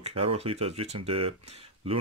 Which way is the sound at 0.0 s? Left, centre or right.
Centre.